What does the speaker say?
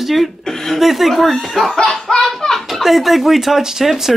Dude. They think we touched hips or